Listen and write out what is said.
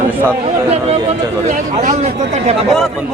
7 यांच्याकडे. पण.